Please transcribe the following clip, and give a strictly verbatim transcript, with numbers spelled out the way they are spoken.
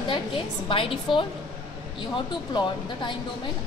In that case, by default, you have to plot the time domain.